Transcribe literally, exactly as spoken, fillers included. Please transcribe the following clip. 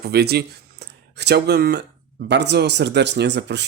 Zapowiedzi. Chciałbym bardzo serdecznie zaprosić.